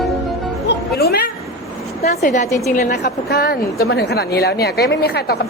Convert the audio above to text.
ไม่รู้ไหม น่าเสียดายจริง ๆ เลยนะครับทุกท่าน จนมาถึงขนาดนี้แล้วเนี่ย ก็ยังไม่มีใครตอบคำ